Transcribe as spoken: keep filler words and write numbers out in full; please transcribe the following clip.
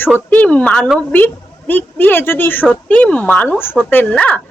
সত্যি মানবিক দিক দিয়ে যদি সত্যি মানুষ হতেন না।